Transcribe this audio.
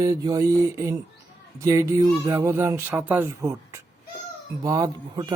জয়ী JDU, ব্যবধান 27 vote. বাদ voter.